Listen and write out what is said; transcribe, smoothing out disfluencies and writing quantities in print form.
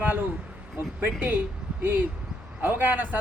పెట్టి ఈ అవగాహన.